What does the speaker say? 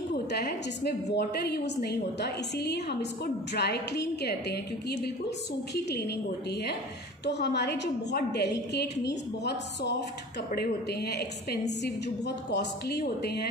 होता है जिसमें वाटर यूज़ नहीं होता, इसीलिए हम इसको ड्राई क्लीन कहते हैं, क्योंकि ये बिल्कुल सूखी क्लीनिंग होती है। तो हमारे जो बहुत डेलिकेट मीन्स बहुत सॉफ्ट कपड़े होते हैं, एक्सपेंसिव जो बहुत कॉस्टली होते हैं।